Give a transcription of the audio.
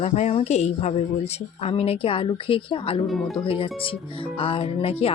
দাদাভাই আমাকে এইভাবে বলছে, আমি নাকি আলু খেয়ে খেয়ে আলুর মতো হয়ে যাচ্ছি, আর নাকি।